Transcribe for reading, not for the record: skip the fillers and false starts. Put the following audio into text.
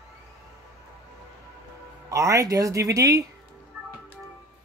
Alright, there's the DVD.